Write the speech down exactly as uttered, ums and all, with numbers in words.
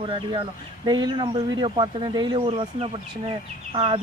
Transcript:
ஒரு அடையாளம். டெய்லி நம்ம வீடியோ பார்த்துன்னு டெய்லி ஒரு வசனம் படிச்சுன்னு அது.